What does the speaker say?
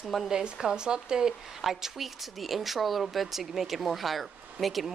Monday's console update, I tweaked the intro a little bit to make it more higher, make it